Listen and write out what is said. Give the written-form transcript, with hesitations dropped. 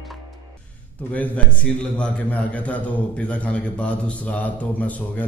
तो guys vaccine लगवा के मैं आ गया था, तो पिज़्ज़ा खाने के बाद उस रात तो मैं सो गया।